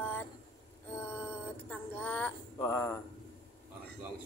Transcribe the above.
Tetangga. Wah. Orang tua.